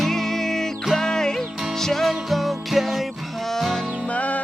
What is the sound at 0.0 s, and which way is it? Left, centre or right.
Music, centre.